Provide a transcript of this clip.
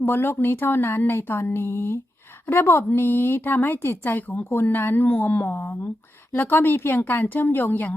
บนโลกนี้เท่านั้นในตอนนี้ ระบบนี้ทำให้จิตใจของคุณนั้นมัวหมอง แล้วก็มีเพียงการเชื่อมโยงอย่าง